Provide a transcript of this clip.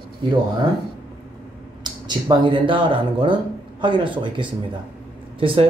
이러한 직방이 된다라는 거는 확인할 수가 있겠습니다. 됐어요?